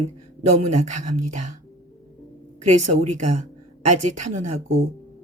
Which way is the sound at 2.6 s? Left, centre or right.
Right.